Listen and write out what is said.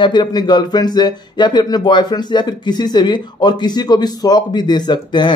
या फिर अपनी गर्लफ्रेंड से या फिर अपने बॉयफ्रेंड से या फिर किसी से भी, और किसी को भी शौक भी दे सकते हैं।